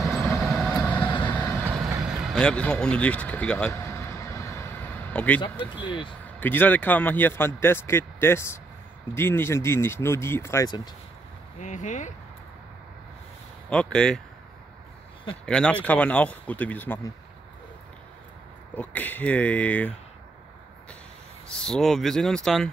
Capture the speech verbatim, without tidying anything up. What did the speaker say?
Ich hab jetzt mal ohne Licht, egal. Okay. Ich hab mit Licht. Okay, die Seite kann man hier fahren, das geht, das, die nicht und die nicht, nur die frei sind. Mhm. Okay. Ja, nachts kann man auch gute Videos machen. Okay. So, wir sehen uns dann.